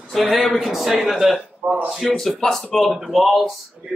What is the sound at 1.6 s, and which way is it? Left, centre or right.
Speech, right.